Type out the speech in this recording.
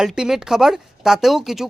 Ultimate খাবার, তাতেও কিছু।